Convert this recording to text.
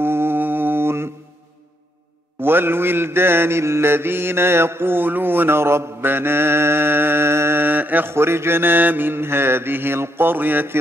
والولدان الذين يقولون ربنا أخرجنا من هذه القرية.